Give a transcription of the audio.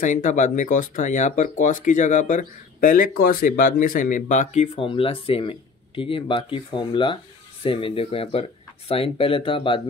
Sign था, बाद में कॉस था। यहाँ पर कॉस की जगह पर पहले कॉस है, बाद में साइन है, बाकी फॉर्मूला सेम है, ठीक है, बाकी फॉर्मूला सेम है। देखो यहाँ पर साइन पहले था, बाद।